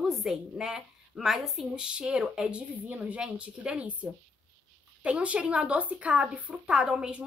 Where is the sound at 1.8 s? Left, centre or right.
Centre.